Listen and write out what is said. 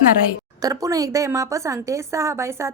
आहे. तर पुन्हा एकदा हे माप सांगते, 6 बाय 7.